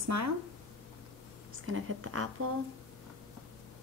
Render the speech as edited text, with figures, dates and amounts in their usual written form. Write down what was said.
Smile. Just kind of hit the apple.